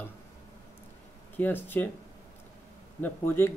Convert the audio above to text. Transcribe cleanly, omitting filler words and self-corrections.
কি আসছে না, প্রজেক্ট।